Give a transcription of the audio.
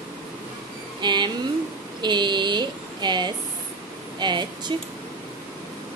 MASH।